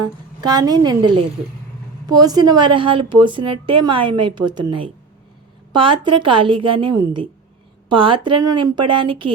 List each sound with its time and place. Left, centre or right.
0.4 s a woman's voice: centre